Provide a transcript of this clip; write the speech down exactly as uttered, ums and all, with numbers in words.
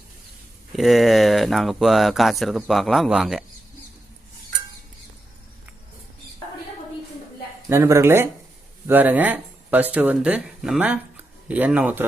இது நாங்கள் இப்போ காய்ச்சறது பார்க்கலாம் வாங்க. நண்பர்களே பாருங்க, ஃபஸ்ட்டு வந்து நம்ம எண்ணெய் ஊற்றுறோம்.